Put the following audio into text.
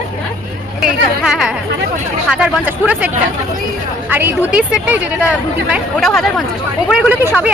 এইটা, হ্যাঁ, 1050 পুরো সেটটা। আর এই ধুতির সেটটাই, যেটা ধুতি প্যান্ট, ওটাও 1050। ওপরেরগুলো কি সবই?